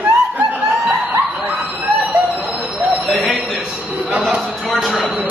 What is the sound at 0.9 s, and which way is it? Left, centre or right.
Chuckle, right.